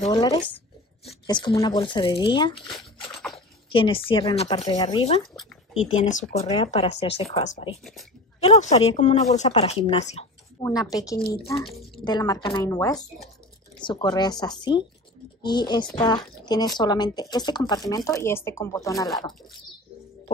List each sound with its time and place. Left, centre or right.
0.0 s a woman's voice: centre
5.8 s speech: left
6.3 s speech: centre
7.8 s speech: centre
8.4 s a woman's voice: left